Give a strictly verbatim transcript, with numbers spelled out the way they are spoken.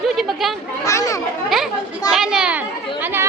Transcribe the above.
શું છે બકા? હે, કાનન. અને.